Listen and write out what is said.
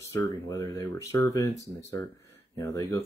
Serving, whether they were servants, and they start, you know, they go